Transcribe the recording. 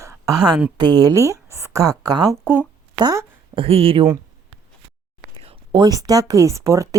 Гантелі, скакалку та гирю. Ось такий спортивний.